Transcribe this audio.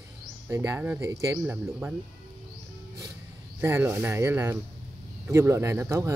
Nên đá nó thể chém làm lũng bánh. Thứ hai loại này là dùng loại này nó tốt hơn.